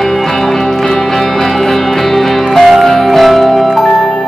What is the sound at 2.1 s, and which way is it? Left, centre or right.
Music, centre.